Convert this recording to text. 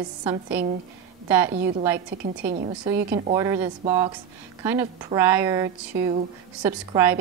Something that you'd like to continue. So you can order this box kind of prior to subscribing.